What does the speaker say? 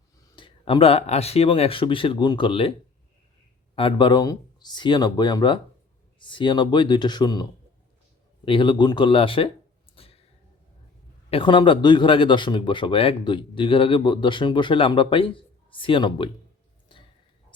আমরা 80 এবং 120-এর গুণ করলে 8 12 96, আমরা 96 দুইটা শূন্য, এই হলো গুণ করলে আসে। এখন আমরা দুই ঘর আগে দশমিক বসাবো, 1 2, দুই ঘর আগে দশমিক বসাইলে আমরা পাই 96।